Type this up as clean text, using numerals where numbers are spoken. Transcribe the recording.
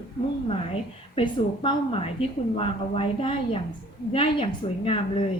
มุ่งหมายไปสู่เป้าหมายที่คุณวางเอาไว้ได้อย่างสวยงามเลย